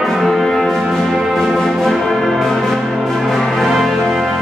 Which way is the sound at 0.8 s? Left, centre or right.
Centre.